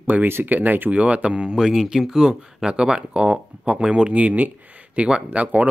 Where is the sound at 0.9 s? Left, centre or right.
Right.